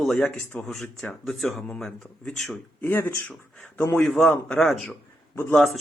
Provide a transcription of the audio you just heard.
Була якість твого життя до цього моменту? Відчуй. І я відчув. Тому і вам раджу, будь ласка.